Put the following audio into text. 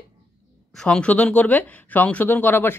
সংশোধন করবে। সংশোধন করার পর।